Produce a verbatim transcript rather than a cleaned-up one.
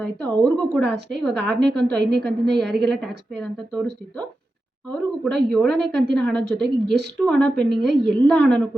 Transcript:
ಇತ್ತು, ಅವ್ರಿಗೂ ಕೂಡ ಅಷ್ಟೇ. ಇವಾಗ ಆರನೇ ಕಂತು ಐದನೇ ಕಂತಿಂದ ಯಾರಿಗೆಲ್ಲ ಟ್ಯಾಕ್ಸ್ ಪೇಯರ್ ಅಂತ ತೋರಿಸ್ತಿತ್ತು, ಅವ್ರಿಗೂ ಕೂಡ ಏಳನೇ ಕಂತಿನ ಹಣದ ಜೊತೆಗೆ ಎಷ್ಟು ಹಣ ಪೆಂಡಿಂಗ್ ಇದೆ ಎಲ್ಲ ಹಣನೂ ಕೂಡ.